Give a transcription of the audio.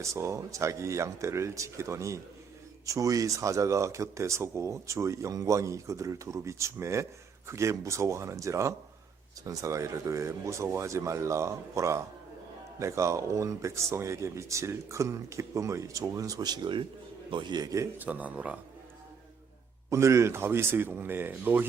자기 양떼를 지키더니 주의 사자가 곁에 서고 주의 영광이 그들을 두루 비추매 크게 무서워하는지라. 천사가 이르되 무서워하지 말라. 보라, 내가 온 백성에게 미칠 큰 기쁨의 좋은 소식을 너희에게 전하노라. 오늘 다윗의 동네에 너희